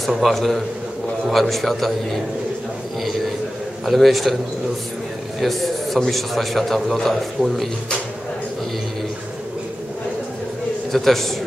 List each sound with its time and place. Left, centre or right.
0.0 s a man's voice: centre
3.8 s a man's voice: centre
5.4 s a man's voice: centre
10.9 s a man's voice: centre